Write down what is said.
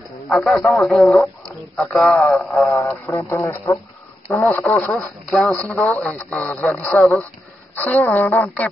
Acá estamos viendo, acá frente nuestro, unos cosos que han sido realizados sin ningún tipo.